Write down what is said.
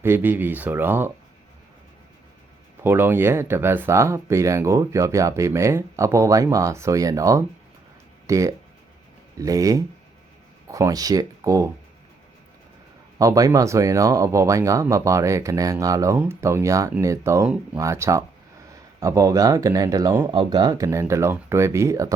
ပေးပြီးပြီဆိုတော့ဖိုးလုံးရဲ့တပတ်စာပေတံကိုပြောပြပေးမယ်။အပေါ်ပိုင်းမှာဆိုရင်တော့1 4ခွန်8 9အောက်ပိုင်းမှာဆိုရင်တော့အပေါ်ပိုင်းကမပါတဲ့ဂဏန်း၅လုံး3 2 3 5 6အပေါ်ကဂဏန်းတစ်လုံးအောက်ကဂဏန်းတစ်လုံးတွဲပြီးအ